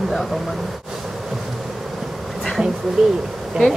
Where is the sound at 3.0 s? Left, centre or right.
Centre.